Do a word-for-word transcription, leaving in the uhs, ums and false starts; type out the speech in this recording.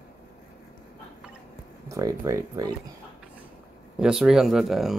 Wait, wait, wait. Yeah, three hundred and.